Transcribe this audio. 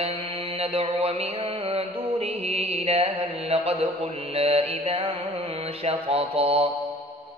لن ندعو من دونه إلها لقد قلنا إذا شططا.